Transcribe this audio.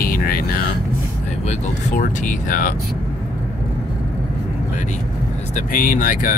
Pain right now. I wiggled 4 teeth out. Buddy. Is the pain like a